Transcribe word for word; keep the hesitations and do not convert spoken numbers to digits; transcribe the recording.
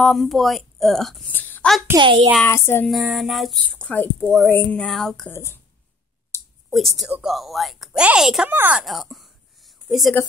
Boy. Ugh. Okay, yeah, so now, now it's quite boring now, because we still got like, hey, come on! Oh. We still got